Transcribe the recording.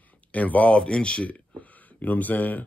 Involved in shit. You know what I'm saying?